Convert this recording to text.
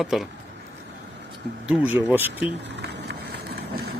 Дуже важкий.